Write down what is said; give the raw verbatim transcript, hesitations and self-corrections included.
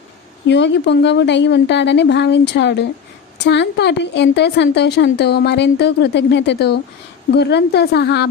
యోగి పుంగవుడై ఉంటాడని భావించాడు. చాంద్ పాటిల్ ఎంతో సంతోషంతో, మరెంతో కృతజ్ఞతతో గుర్రంతో సహా.